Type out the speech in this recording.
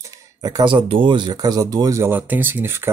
A casa 12, ela tem significado.